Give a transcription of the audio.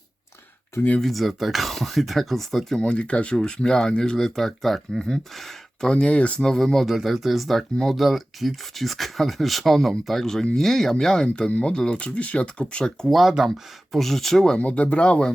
Tu nie widzę tego i tak ostatnio Monika się uśmiała, nieźle, tak. Mhm. To nie jest nowy model, tak, to jest tak model kit wciskany żoną, tak, że nie, ja miałem ten model, oczywiście, ja tylko przekładam, pożyczyłem, odebrałem.